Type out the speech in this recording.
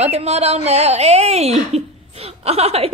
Tem moral não. Ei! Ai!